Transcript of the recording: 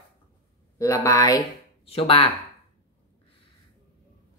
là bài số 3.